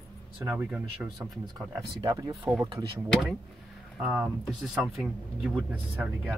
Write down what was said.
So now we're going to show something that's called FCW, forward collision warning. This is something you would necessarily get.